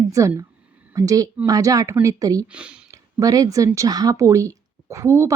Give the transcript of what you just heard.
जण म्हणजे माझ्या आठवणीत तरी बरेच जण चहा पोळी खूप.